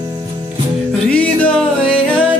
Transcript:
হৃদয়ে।